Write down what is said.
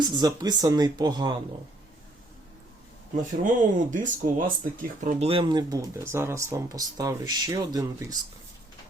Записаний погано. На фірмовому диску у вас таких проблем не буде. Зараз вам поставлю ще один диск.